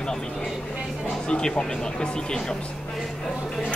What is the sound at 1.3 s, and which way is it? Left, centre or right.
Speech, left.